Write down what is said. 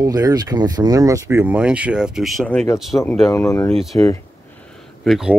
Cold air's coming from. There must be a mine shaft or something. They got something down underneath here. Big hole.